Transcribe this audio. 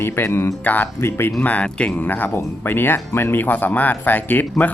นี้เป็นการ์ด reprint มาเก่งนะครับผมใบนี้มันมีความสามารถ Fair Gift เมื่อ